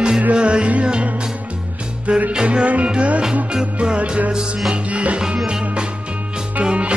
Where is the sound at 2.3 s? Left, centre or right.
Right.